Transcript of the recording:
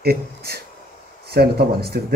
it. سهل طبعا استخدام.